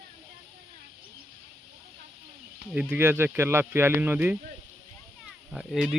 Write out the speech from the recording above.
এইদিকে আছে কেল্লা পিয়ালি নদী, আর এইদিকে।